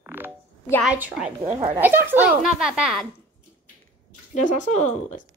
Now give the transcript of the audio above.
Yeah, I tried really hard. It's actually not that bad. There's also a